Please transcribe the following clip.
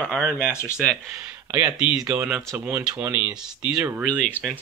My Ironmaster set, I got these going up to 120s. These are really expensive.